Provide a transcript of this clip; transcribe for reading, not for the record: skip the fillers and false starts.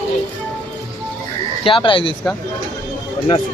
क्या प्राइस है इसका? 50.